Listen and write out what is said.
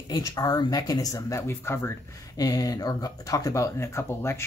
HR mechanism that we've covered and or talked about in a couple lectures.